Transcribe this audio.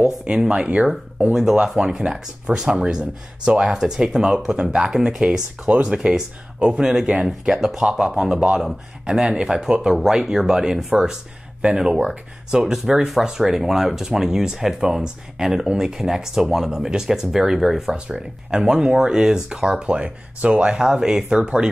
Both in my ear, only the left one connects for some reason. So I have to take them out, put them back in the case, close the case, open it again, get the pop-up on the bottom, and then if I put the right earbud in first, then it'll work. So just very frustrating when I just want to use headphones and it only connects to one of them. It just gets very, very frustrating. And one more is CarPlay. So I have a third-party